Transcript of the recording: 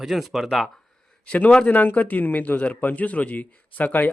भजन स्पर्धा शनिवार दिनांक 3 मे 2025 रोजी सकाळी.